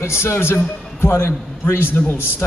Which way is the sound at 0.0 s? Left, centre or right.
Left.